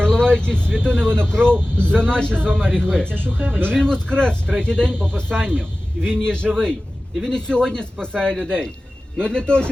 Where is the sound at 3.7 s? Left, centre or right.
Left.